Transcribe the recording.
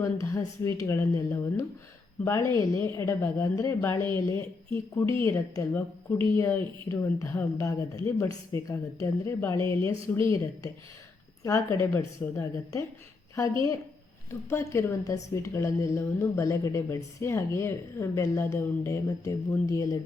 ಅಂತಹ ಸ್ವೀಟ್ಗಳನ್ನೆಲ್ಲವನ್ನು ಬಾಳೆ ಎಲೆ ಎಡಭಾಗ, ಅಂದರೆ ಬಾಳೆ ಎಲೆ ಈ ಕುಡಿ ಇರುತ್ತೆ ಅಲ್ವ, ಕುಡಿಯ ಇರುವಂತಹ ಭಾಗದಲ್ಲಿ ಬಡಿಸ್ಬೇಕಾಗತ್ತೆ. ಅಂದರೆ ಬಾಳೆ ಎಲೆಯ ಸುಳಿ ಇರುತ್ತೆ, ಆ ಕಡೆ ಬಡಿಸೋದಾಗತ್ತೆ. ಹಾಗೆಯೇ ತುಪ್ಪ ಹಾಕಿರುವಂಥ ಸ್ವೀಟ್ಗಳನ್ನೆಲ್ಲವನ್ನು ಬಲಗಡೆ ಬಡಿಸಿ, ಹಾಗೆಯೇ ಬೆಲ್ಲದ ಉಂಡೆ ಮತ್ತು ಬೂಂದಿಯ ಲಡ್ಡು.